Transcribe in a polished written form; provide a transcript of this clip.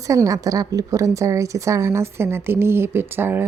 असेल ना तर आपली पुरण चाळायची चाळण असते ना, तिने हे पीठ चाळलं.